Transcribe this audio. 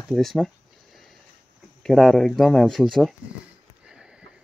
प्लेसमा। केटाहरू एकदम हेल्पफुल छ।